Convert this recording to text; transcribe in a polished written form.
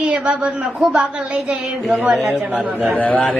બાબતમાં ખૂબ આગળ લઈ જાય એવી ભગવાનના ચરણોમાં.